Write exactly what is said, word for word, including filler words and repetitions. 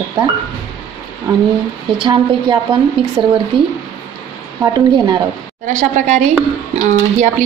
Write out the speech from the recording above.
शकता. आणि हे छानपैकी आपण मिक्सरवरती वाटून घेणार आहोत. तर अशा प्रकारे ही आपली.